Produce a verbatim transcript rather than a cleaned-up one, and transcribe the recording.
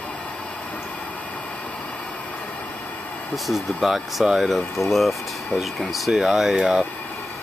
This is the back side of the lift. As you can see, I uh,